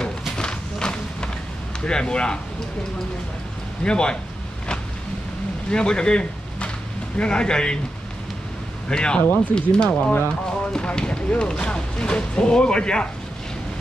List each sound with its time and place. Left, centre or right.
0.4 s a sound: centre
1.9 s speech: left
3.8 s speech: left
5.7 s speech: centre
8.8 s speech: left